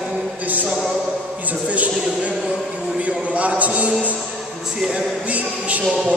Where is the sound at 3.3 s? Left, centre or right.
Right.